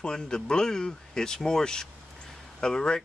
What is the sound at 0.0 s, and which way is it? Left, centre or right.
Speech, centre.